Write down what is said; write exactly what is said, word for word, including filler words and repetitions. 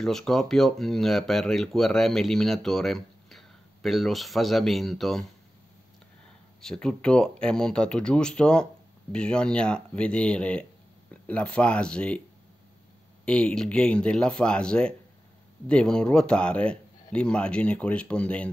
Oscilloscopio mm, per il Q R M eliminatore, per lo sfasamento. Se tutto è montato giusto, bisogna vedere la fase e il gain della fase devono ruotare l'immagine corrispondente.